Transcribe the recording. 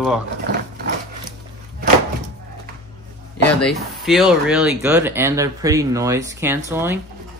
Yeah, they feel really good and they're pretty noise canceling.